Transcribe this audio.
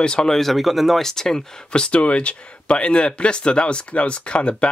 Those holos, and we got the nice tin for storage. But in the blister, that was kind of bad.